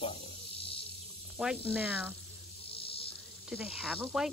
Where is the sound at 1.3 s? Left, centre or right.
Centre.